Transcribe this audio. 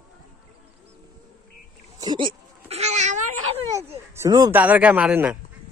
শুনু, দাদার গায়ে মারে না।